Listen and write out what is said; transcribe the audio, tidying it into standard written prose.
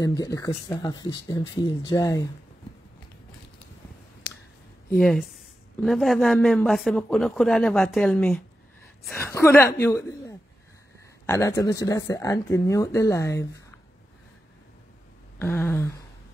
Them get little softish, them feel dry. Yes. Never ever remember, so I could have never tell me. So I could have mute the live. And that you should have said, Auntie, mute the live.